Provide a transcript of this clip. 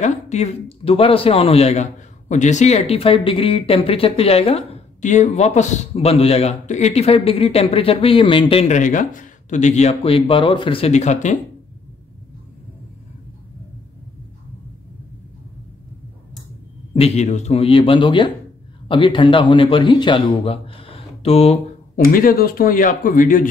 तो ये दोबारा से ऑन हो जाएगा और जैसे ही 85 डिग्री टेम्परेचर पे जाएगा तो ये वापस बंद हो जाएगा। तो 85 डिग्री टेम्परेचर पे ये मेंटेन रहेगा। तो देखिए आपको एक बार और फिर से दिखाते हैं। देखिए दोस्तों ये बंद हो गया। अब ये ठंडा होने पर ही चालू होगा। तो उम्मीद है दोस्तों ये आपको वीडियो।